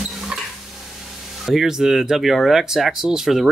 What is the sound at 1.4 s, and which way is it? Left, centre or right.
Speech, centre.